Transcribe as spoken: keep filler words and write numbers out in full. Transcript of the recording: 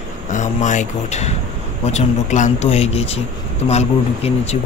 মাই god, প্রচণ্ড ক্লান্ত হয়ে গিয়েছি। তো মালগুলো ঢুকিয়ে নিচ্ছি।